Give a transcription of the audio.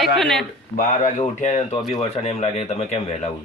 ને. 12 વાગે ઉઠ્યા ને તો બી વર્ષાને એમ લાગે કે તમે કેમ વહેલા.